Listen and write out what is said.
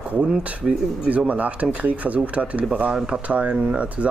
Grund, wieso man nach dem Krieg versucht hat, die liberalen Parteien